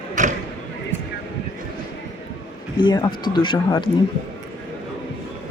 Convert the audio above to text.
Є авто дуже гарні.